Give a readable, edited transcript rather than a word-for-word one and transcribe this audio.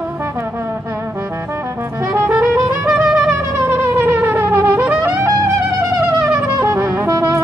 (no speech)